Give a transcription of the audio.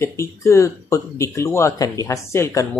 Ketika dikeluarkan, dihasilkan.